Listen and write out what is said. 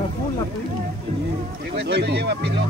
Digo, este no lleva piloto.